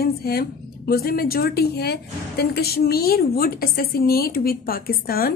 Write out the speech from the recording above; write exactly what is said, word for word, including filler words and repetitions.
हैं, Muslim majority है, then Kashmir would associate with Pakistan.